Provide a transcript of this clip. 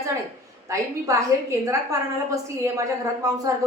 नाही. ताई, मी बाहेर केंद्रात पारायणाला बसली आहे, माझ्या घरात मांसाहार.